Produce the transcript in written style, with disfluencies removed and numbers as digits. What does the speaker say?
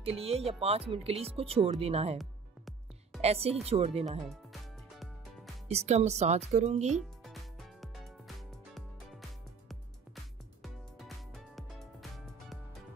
के लिए या 5 मिनट के लिए इसको छोड़ देना है, ऐसे ही छोड़ देना है। इसका मसाज करूंगी।